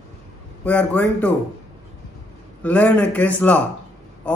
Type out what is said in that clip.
We are going to learn a case law.